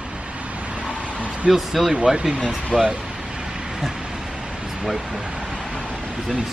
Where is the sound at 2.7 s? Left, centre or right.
Left.